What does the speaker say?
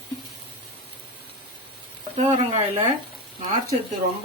கொத்தவரங்காயில் நார்ச்சத்து ரொம்ப